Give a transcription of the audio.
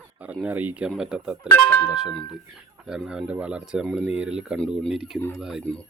പറഞ്ഞറിയിക്കാൻ പറ്റാത്ത അത്രയും സന്തോഷമുണ്ട്. കാരണം അവന്റെ വളർച്ച നമ്മൾ നേരിൽ കണ്ടുകൊണ്ടിരിക്കുന്നതായിരുന്നു.